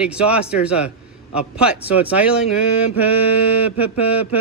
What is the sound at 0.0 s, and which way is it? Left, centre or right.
A man's voice, centre.